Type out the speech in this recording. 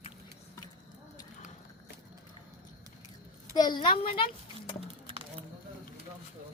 তেল না ম্যাডাম।